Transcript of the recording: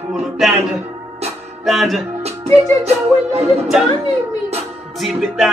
Kuno danja danja. Deep.